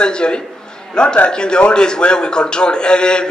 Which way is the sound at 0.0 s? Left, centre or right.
Left.